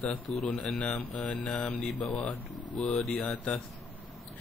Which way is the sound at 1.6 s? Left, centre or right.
Left.